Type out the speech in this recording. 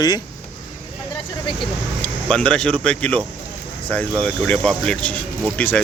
ही? 1500 रुपये किलो. 1500 रुपये kilo. Size बघा केवढी आहे पापलेटची, मोठी साईज.